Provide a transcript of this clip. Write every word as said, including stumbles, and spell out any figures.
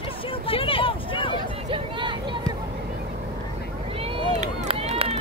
Shoot, shoot it! Shoot! Shoot!